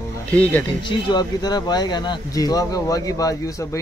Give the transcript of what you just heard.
ठीक है, ठीक। चीज जो आपकी तरफ आएगा ना जी, तो आपका वाकी बात यूसुफ भाई।